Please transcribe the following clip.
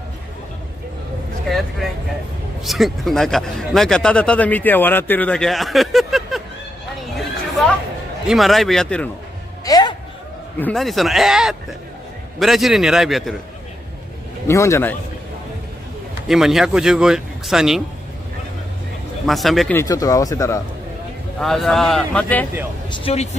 しかやってくれんかい。なんかただただ見て笑ってるだけ。何 YouTuber？今ライブやってるの。え？何その、えーって。ブラジルにライブやってる。日本じゃない。今253人。まあ300人ちょっと合わせたら。あ、じゃあ待って。視聴率。